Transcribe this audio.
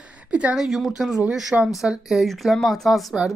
Bir tane yumurtanız oluyor. Şu an mesela yüklenme hatası verdi.